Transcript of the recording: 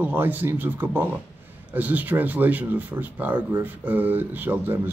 High themes of Kabbalah, as this translation of the first paragraph shall demonstrate.